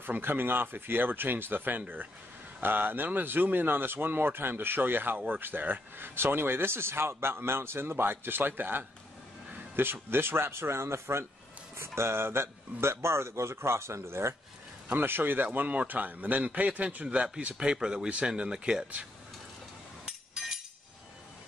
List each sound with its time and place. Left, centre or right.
0.0 s speech: right
14.9 s speech: right; by 18.9 s centre
20.1 s clink: centre